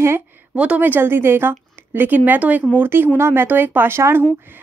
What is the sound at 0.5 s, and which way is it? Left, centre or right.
A woman's voice, centre.